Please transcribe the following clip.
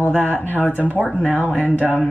All that and how it's important now. And